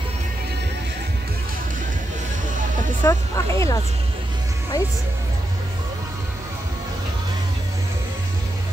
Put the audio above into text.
Wat is dat? Ach, Ehlers. Eis.